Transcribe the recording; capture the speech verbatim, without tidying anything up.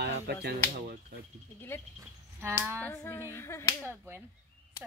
Ah, pachanga aguacate. Ah, sí. Eso es bueno.